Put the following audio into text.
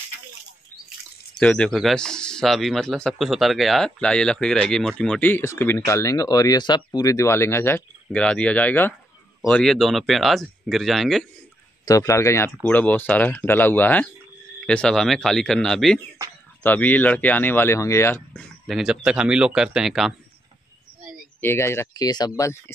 तो देखो गाइस सभी मतलब सब कुछ उतर गया है, फिलहाल ये लकड़ी रह गई मोटी मोटी, इसको भी निकाल लेंगे और ये सब पूरी दीवारें गाइस गिरा दिया जाएगा और ये दोनों पेड़ आज गिर जाएंगे। तो फिलहाल का यहाँ पे कूड़ा बहुत सारा डला हुआ है, ये सब हमें खाली करना अभी। तो अभी ये लड़के आने वाले होंगे यार, लेकिन जब तक हम ही लोग करते हैं काम। ये गाइस रखी है सब्बल।